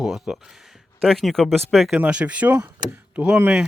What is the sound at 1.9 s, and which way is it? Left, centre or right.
Speech, centre.